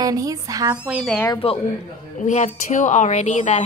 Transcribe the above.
And he's halfway there, but we have two already that